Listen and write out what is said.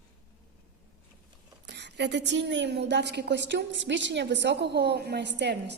Традиційний молдавський костюм – свідчення високого майстерності.